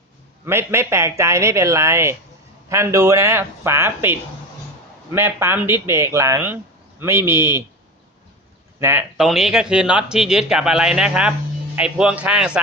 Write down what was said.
ไม่แปลกใจไม่เป็นไร ท่านดูนะ ฝาปิด แม่ปั๊มดิสเบรกหลังไม่มี นะตรงนี้ก็คือน็อตที่ยึดกับอะไรนะครับ ไอ้พ่วงข้าง